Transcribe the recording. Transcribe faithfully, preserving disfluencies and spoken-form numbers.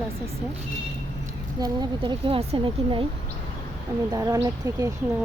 গাছ আছে, জানি না ভিতরে কেউ আছে নাকি নাই। আমি দারোয়ানের থেকে না।